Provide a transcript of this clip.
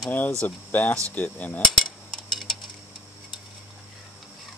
Has a basket in it.